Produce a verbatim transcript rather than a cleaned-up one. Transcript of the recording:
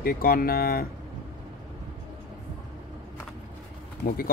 Cái con một cái con.